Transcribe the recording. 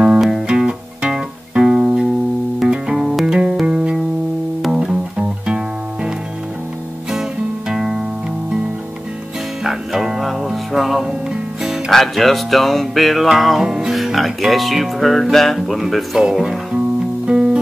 I know I was wrong, I just don't belong. I guess you've heard that one before.